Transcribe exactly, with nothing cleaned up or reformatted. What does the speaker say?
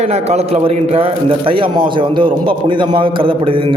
காலத்தில் வருகின்ற இந்த தை அமாவாசை வந்து ரொம்ப புனிதமாக கருதப்படுதுங்க.